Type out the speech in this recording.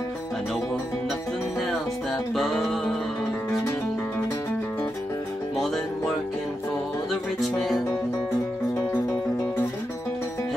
I know of nothing else that bugs me more than working for the rich man.